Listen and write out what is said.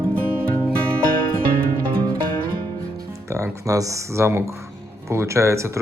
Так, в нас замок виходить.